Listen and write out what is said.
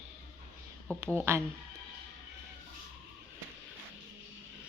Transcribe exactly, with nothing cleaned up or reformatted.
Upuan.